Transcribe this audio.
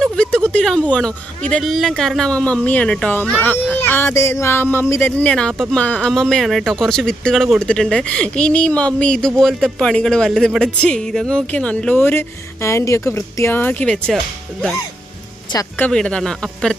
വിത്ത് കുത്തിയിടാൻ പോവാണോ? ഇതെല്ലാം കാരണം ആ മമ്മിയാണ് കേട്ടോ. അതെ, ആ മമ്മി തന്നെയാണ്, അമ്മമ്മയാണ് കേട്ടോ. കുറച്ച് വിത്തുകൾ കൊടുത്തിട്ടുണ്ട്. ഇനി മമ്മി ഇതുപോലത്തെ പണികൾ വല്ലതും ഇവിടെ ചെയ്ത് നോക്കിയാൽ നല്ലൊരു ആൻറ്റിയൊക്കെ വൃത്തിയാക്കി വെച്ച ഇതാണ്. ചക്ക വീണതാണ് അപ്പുറത്തെ.